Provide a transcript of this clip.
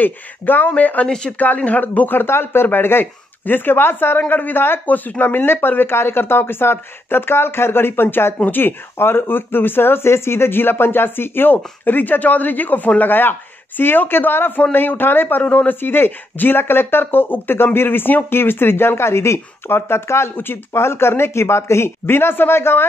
गांव में अनिश्चितकालीन भूख हड़ताल पर बैठ गए, जिसके बाद सारंगढ़ विधायक को सूचना मिलने पर वे कार्यकर्ताओं के साथ तत्काल खैरगढ़ी पंचायत पहुंची और उक्त विषयों से सीधे जिला पंचायत सीईओ ऋचा चौधरी जी को फोन लगाया। सीईओ के द्वारा फोन नहीं उठाने पर उन्होंने सीधे जिला कलेक्टर को उक्त गंभीर विषयों की विस्तृत जानकारी दी और तत्काल उचित पहल करने की बात कही। बिना समय गंवाए।